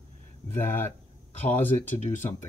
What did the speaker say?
that cause it to do something.